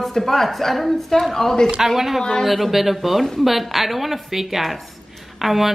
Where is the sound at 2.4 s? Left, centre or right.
Centre.